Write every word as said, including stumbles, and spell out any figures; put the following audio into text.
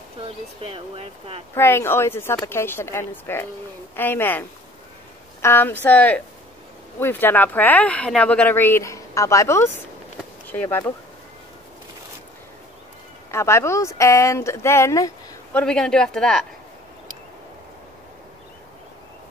Full of the Spirit, Word of God. Praying always in supplication and in spirit. Amen. Amen. Um, so we've done our prayer, and now we're going to read our Bibles. Show your Bible. Our Bibles, and then what are we going to do after that?